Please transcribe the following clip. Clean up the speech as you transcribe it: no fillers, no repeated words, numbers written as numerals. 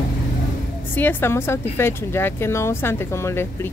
Sí, estamos satisfechos, ya que no obstante, como le expliqué,